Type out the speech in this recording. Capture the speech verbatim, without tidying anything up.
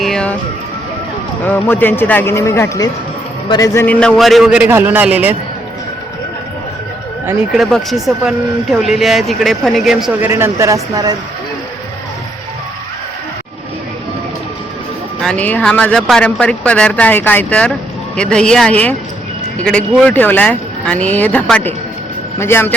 अ, मोत्यांचे दागिने मी घातलेत. बऱ्याच जणी नऊवारी वगैरे घालून आलेले आहेत. आणि इकडे बक्षिसं पण ठेवलेली आहेत. इकडे फनी गेम्स वगैरे नंतर असणार आहेत. आणि हा माझा पारंपरिक पदार्थ आहे काय तर हे दही आहे, इकडे गूळ ठेवलाय आणि हे धपाटे म्हणजे आमच्या.